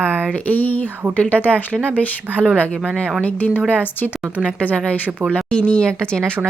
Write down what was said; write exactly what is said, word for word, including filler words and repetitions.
আর এই হোটেলটাতে আসলে না বেশ ভালো লাগে, মানে অনেক দিন ধরে আসছি তো নতুন একটা জায়গায় এসে পড়লাম, চিনি একটা চেনাশোনা।